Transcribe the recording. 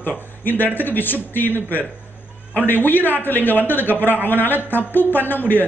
இந்த இடத்துக்கு விசுக்தின்னு பேர். அவனுடைய உயிர் ஆற்றல் இங்க வந்ததுக்கு அப்புறம் அவனால தப்பு பண்ண முடியாது.